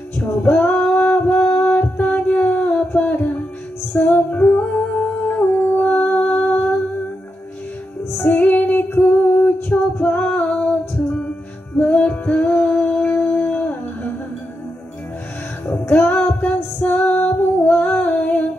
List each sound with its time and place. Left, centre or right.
0.2 s female singing: left
3.9 s music: left
8.2 s music: left
9.7 s a capella: centre
10.3 s female singing: left
11.7 s music: left
16.0 s female singing: left